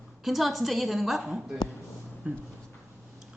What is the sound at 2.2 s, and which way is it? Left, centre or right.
Speech, right.